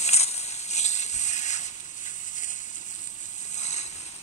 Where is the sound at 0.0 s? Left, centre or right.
Centre.